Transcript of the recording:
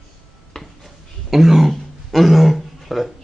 No, no.